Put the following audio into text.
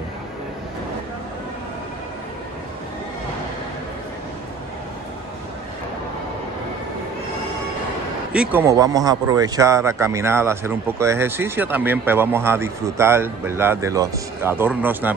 Y como vamos a aprovechar a caminar, a hacer un poco de ejercicio, también pues vamos a disfrutar, ¿verdad?, de los adornos